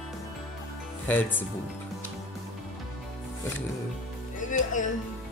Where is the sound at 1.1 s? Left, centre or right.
Centre.